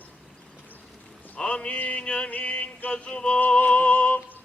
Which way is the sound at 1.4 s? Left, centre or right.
Left.